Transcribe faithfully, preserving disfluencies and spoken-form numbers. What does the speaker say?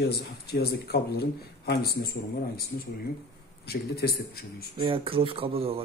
Cihaz, cihazdaki kabloların hangisinde sorun var, hangisinde sorun yok. Bu şekilde test etmiş oluyorsunuz. Veya cross kablo da olabilir.